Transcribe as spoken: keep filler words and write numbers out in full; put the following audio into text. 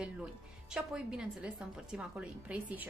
Luni. Și apoi, bineînțeles, să împărțim acolo impresii și